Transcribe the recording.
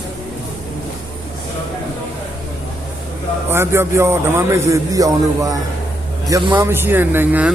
ဘာပြောပြောဓမ္မမိတ်ဆွေသိအောင်လို့ပါ။ရက်သမားမရှိတဲ့နိုင်ငံ။